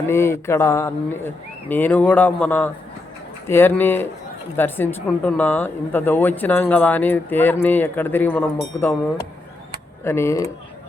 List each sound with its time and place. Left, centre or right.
0.1 s speech: centre